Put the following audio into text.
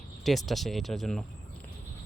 Test আসে এটার জন্য।